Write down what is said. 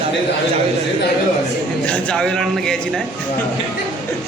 जावेलांना घ्यायची नाही.